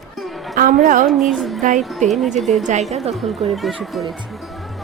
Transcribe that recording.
আমরাও নিজ দায়িত্বে নিজেদের জায়গা দখল করে বসে পড়েছি।